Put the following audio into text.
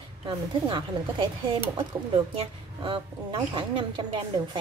Mình thích ngọt thì mình có thể thêm một ít cũng được nha. Nấu khoảng 500 g đường phèn.